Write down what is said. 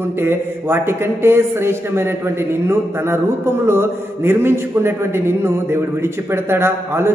ఉంటే వాటికంటే శ్రేష్టమైనటువంటి నిన్ను, తన రూపంలో నిర్మించుకున్నటువంటి నిన్ను దేవుడు విడిచిపెడతాడా?